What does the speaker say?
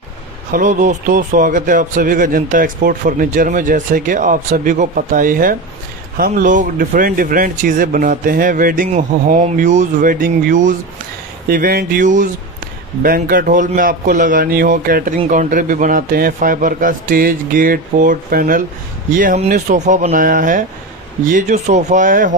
Hello दोस्तों, स्वागत है आप सभी का जनता एक्सपोर्ट फर्नीचर में। जैसे कि आप सभी को पता ही है, हम लोग डिफरेंट डिफरेंट चीज़ें बनाते हैं। Wedding home use, wedding use, event use, banquet hall में आपको लगानी हो, कैटरिंग काउंटर भी बनाते हैं, फाइबर का stage, gate, port, panel. ये हमने सोफ़ा बनाया है। ये जो सोफ़ा है।